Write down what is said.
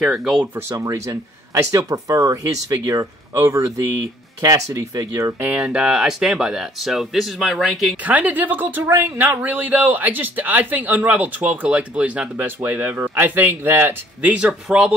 Gold for some reason. I still prefer his figure over the Cassidy figure, and I stand by that. So this is my ranking. Kind of difficult to rank. Not really, though. I think Unrivaled 12 collectively is not the best wave ever. I think that these are probably